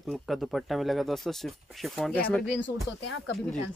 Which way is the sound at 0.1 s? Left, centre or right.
Centre.